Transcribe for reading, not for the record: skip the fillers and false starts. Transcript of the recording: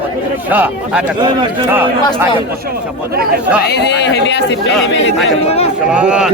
এই যে হেডি আছে পেলে মেলে।